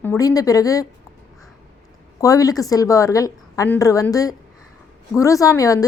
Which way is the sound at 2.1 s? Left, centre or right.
Centre.